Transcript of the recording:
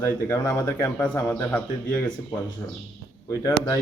দায়িত্বে, কারণ আমাদের ক্যাম্পাস আমাদের হাতে দিয়ে গেছে প্রশাসন, ওইটার দায়িত্ব।